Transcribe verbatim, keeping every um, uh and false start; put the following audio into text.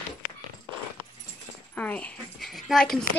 Alright. Now I can stay.